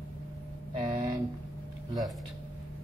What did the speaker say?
And lift.